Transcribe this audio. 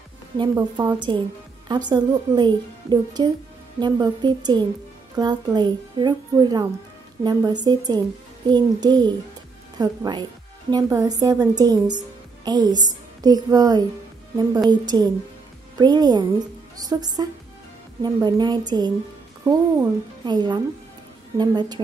Number 14, absolutely, được chứ. Number 15, gladly, rất vui lòng. Number 16, indeed, thật vậy. Number 17, ace, tuyệt vời. Number 18, brilliant, xuất sắc. Number 19, cool, hay lắm. Number